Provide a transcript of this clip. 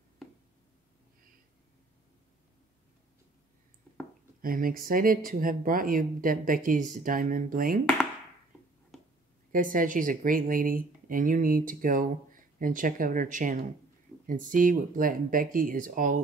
I'm excited to have brought you Bekki's Diamond Bling. Like I said, she's a great lady, and you need to go and check out her channel and see what Bekki is all